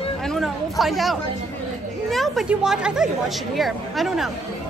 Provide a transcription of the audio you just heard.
I don't know. We'll find out. No, but you watch. I thought you watched it here. I don't know.